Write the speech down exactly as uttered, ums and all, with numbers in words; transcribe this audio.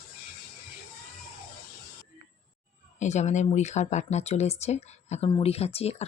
এই যে আমাদের মুড়ি খাওয়ার পার্টনার চলে এসছে, এখন মুড়ি খাচ্ছি। আর।